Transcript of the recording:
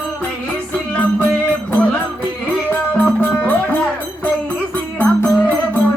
சிலம்பு புலம்பி. சிலம்பு.